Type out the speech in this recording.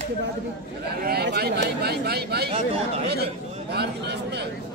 के बाद भी। भाई भाई भाई भाई भाई।